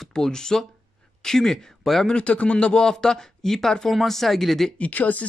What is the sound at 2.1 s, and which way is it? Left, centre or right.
Speech, left.